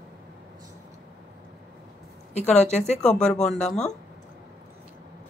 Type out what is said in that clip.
ఇక్కడ వచ్చేసి కొబ్బరి బొండము.